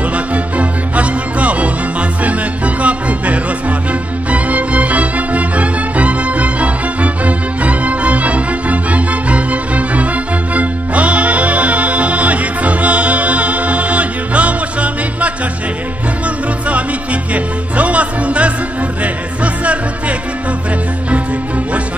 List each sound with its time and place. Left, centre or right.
0.1 s music: right
16.6 s music: right